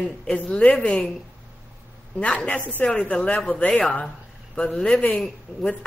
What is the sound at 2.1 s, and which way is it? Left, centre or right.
Speech, left.